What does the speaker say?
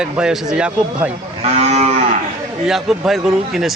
এক ভাই এসেছে, ইয়াকুব ভাই। ইয়াকুব ভাইয়ের গরু কিনেছে।